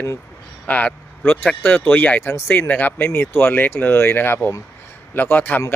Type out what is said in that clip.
รถแทรกเตอร์ตัวใหญ่ทั้งสิ้นนะครับ ไม่มีตัวเล็กเลยนะครับผม แล้วก็ทำ